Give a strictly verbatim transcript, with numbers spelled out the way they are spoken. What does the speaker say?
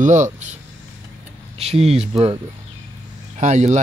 Deluxe cheeseburger. How you like?